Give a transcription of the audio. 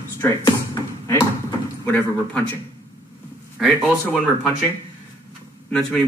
Strikes, right? Whatever we're punching. All right, also when we're punching, not too many.